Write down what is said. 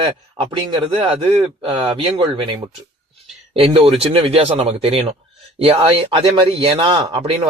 அப்படிங்கிறது அது வியங்கோள் வினைமுற்று. இந்த ஒரு சின்ன வித்தியாசம் நமக்கு தெரியணும். அதே மாதிரி ஏனா அப்படின்னு.